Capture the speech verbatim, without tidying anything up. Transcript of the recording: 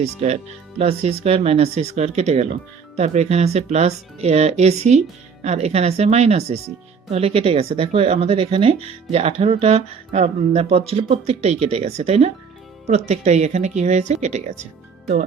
Square plus C square minus C square কেটে গেল। তারপর এখানে আছে প্লাস এসি আর এখানে আছে মাইনাস এসি, তাহলে কেটে গেছে। দেখো, আমাদের এখানে যে আঠারোটা পদ ছিল, প্রত্যেকটাই কেটে গেছে, তাই না? প্রত্যেকটাই এখানে কি হয়েছে? কেটে গেছে। তো।